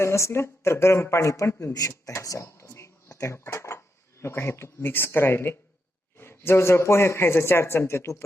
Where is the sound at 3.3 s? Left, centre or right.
Left.